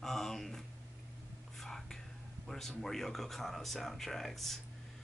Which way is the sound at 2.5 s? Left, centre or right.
Centre.